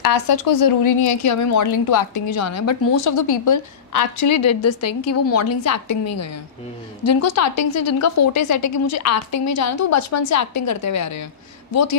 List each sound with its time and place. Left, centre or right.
0.0 s a woman's voice: left
1.2 s a woman's voice: left
1.9 s a woman's voice: left
2.3 s a woman's voice: left